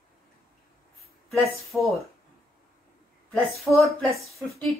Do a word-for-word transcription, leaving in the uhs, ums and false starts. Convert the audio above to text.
Plus four. Plus four plus fifty.